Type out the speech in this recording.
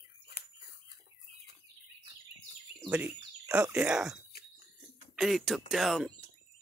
But he, oh yeah. And he took down.